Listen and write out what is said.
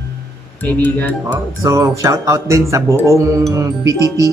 Kaibigan. Oh, so, shout out din sa buong BTT.